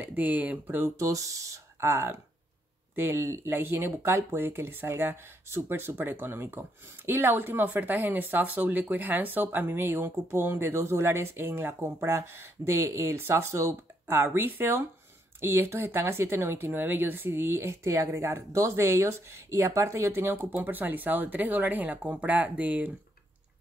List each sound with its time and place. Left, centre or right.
0.0 s speech: right
0.9 s speech: right